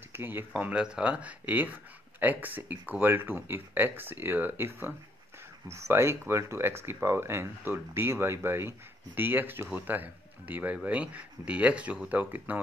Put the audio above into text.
देखिए ये फॉर्मूला था, if y equal to x की पावर n, तो dy by dx जो होता है, dy by dx जो होता है वो कितना।